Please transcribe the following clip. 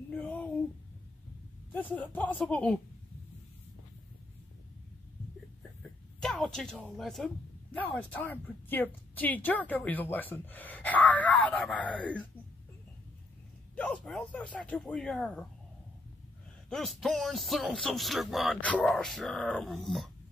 No! This is impossible! That'll teach a lesson. Now it's time to give T. Jerkules a lesson. Hey, enemies! No spells, no statue for you. This torn sense of Sigma and crush him!